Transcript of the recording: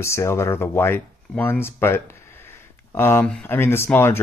Sale that are the white ones, but I mean the smaller